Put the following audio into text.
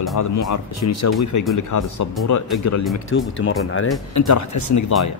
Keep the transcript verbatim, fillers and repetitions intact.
ولا هذا مو عارف شنو يسوي، فيقول لك هذا السبوره اقرا اللي مكتوب وتمرن عليه، انت راح تحس انك ضايع.